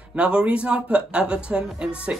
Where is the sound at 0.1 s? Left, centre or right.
Centre.